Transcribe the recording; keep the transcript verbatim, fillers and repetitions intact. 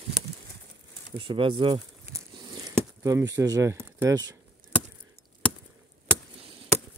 Proszę bardzo. To myślę, że też.